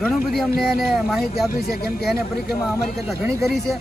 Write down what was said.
ઘણું બધી અમને એને માહિતી આપી છે, કેમ કે એને પરિક્રમા અમારી કરતાં ઘણી કરી છે.